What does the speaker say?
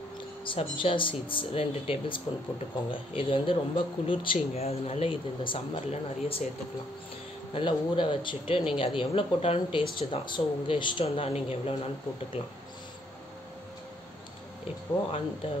Sabja seeds 2 table spoon போட்டுக்கோங்க. இது வந்து ரொம்ப குளிர்ச்சிங்க, அதனால இது இந்த சம்மரில் நிறைய சேர்த்துக்கலாம். நல்லா ஊற வச்சுட்டு நீங்கள் அது எவ்வளோ போட்டாலும் டேஸ்ட்டு தான். ஸோ உங்கள் இஷ்டம் தான், நீங்கள் எவ்வளோ வேணாலும் போட்டுக்கலாம். இப்போது அந்த